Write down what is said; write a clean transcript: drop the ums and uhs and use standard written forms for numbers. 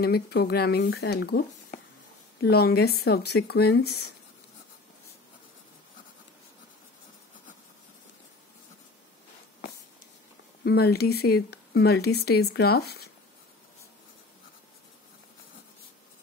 Dynamic programming algo, longest subsequence, multi-stage graph.